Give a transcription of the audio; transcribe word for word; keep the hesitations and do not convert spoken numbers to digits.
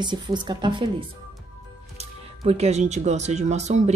Esse Fusca tá feliz. Porque a gente gosta de uma sombrinha.